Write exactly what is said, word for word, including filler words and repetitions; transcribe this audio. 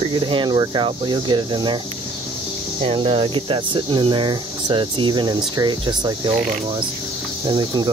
Pretty good hand workout, but you'll get it in there. And uh, get that sitting in there so it's even and straight, just like the old one was. Then we can go.